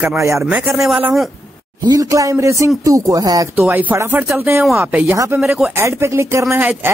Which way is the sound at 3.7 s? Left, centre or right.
Right.